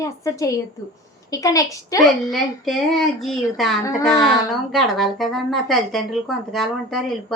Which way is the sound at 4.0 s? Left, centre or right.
Centre.